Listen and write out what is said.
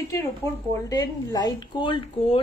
এর উপর golden, light gold, gold.